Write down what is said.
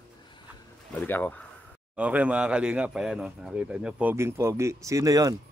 Balik ako. Okay mga kalingap, ayan oh, nakita nyo, poging-pogi. Sino yon?